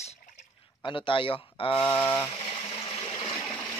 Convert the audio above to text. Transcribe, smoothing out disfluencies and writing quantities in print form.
Ano tayo?